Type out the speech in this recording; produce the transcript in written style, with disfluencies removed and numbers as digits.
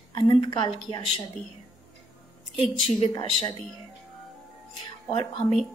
अनंत काल की आशा दी है, एक जीवित आशा दी है और हमें।